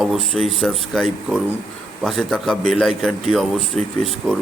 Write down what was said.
অবশ্যই সাবস্ক্রাইব করুন, পাশে থাকা বেল আইকনটি অবশ্যই প্রেস করুন।